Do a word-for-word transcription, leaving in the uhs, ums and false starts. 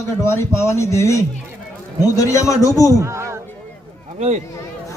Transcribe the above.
ગઢવારી પાવાની દેવી, હું દરિયામાં ડૂબું.